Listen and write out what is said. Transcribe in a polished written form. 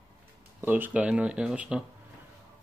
Hello Sky Knight also.